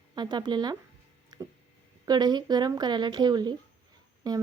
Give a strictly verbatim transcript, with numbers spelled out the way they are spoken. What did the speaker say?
आता आपल्याला कढई गरम करायला ठेवली.